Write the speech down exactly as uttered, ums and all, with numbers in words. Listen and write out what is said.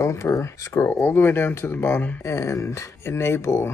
Developer, scroll all the way down to the bottom and enable.